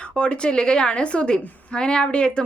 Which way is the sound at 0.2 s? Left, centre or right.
Left.